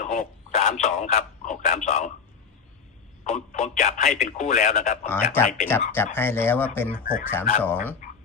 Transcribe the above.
632ครับ632ผมจับให้เป็นคู่แล้วนะครับ ผม อ๋อจับ จับให้เป็น จับให้แล้วว่าเป็น632